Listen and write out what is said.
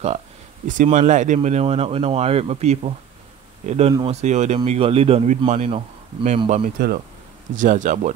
Cause you see man like them when they want to hurt my people. You don't know say yo them me go lay down with man, you know. Remember me tell you, Jah Jah, but.